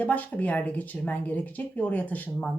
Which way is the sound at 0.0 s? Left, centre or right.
Centre.